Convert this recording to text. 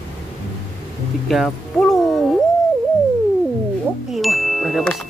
30. Oke, wah, udah dapat.